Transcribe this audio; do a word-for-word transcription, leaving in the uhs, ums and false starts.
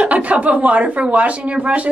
A cup of water for washing your brushes.